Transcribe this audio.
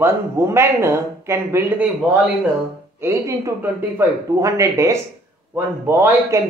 One woman can build the wall in 8 into 25, 200 days. One boy can